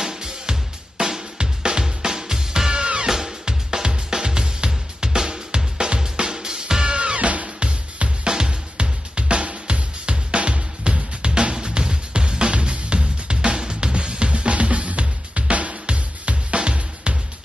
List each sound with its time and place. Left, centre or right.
0.0 s music: right
7.0 s music: right